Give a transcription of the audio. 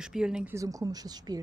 Spielen irgendwie so ein komisches Spiel.